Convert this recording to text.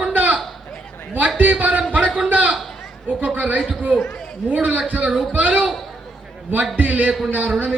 వడ్డీ భారం పడకుండా ఒక్కొక్క రైతుకు 3 లక్షల రూపాయలు వడ్డీ లేకుండా రుణం.